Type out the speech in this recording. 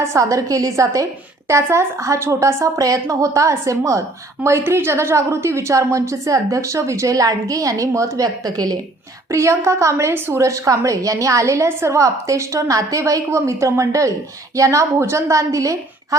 सादर केली जाते. त्याचाच हा छोटासा प्रयत्न होता, असे मत मैत्री जनजागृती विचार मंचचे अध्यक्ष विजय लांडगे यांनी मत व्यक्त केले. प्रियंका कांबळे, सूरज कांबळे यांनी आलेल्या सर्व आप्तेष्ट नातेवाईक व मित्रमंडळी यांना भोजनदान दिले. हा.